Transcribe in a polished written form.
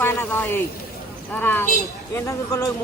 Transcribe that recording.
পায় না যাওয়া এই তারা।